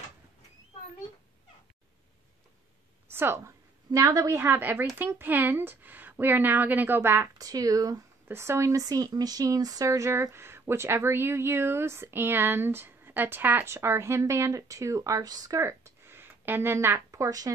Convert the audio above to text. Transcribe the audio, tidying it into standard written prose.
Mommy. So now that we have everything pinned, we are now going to go back to the sewing machine, serger, whichever you use, and attach our hemband to our skirt. And then that portion